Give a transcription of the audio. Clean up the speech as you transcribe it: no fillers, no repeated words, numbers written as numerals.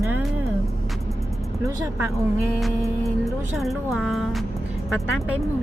Nè, lú ra bà ổng nghe lú ra lúa bà tăng bé mù.